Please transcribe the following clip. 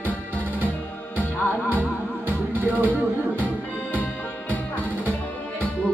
잠이 들려오는.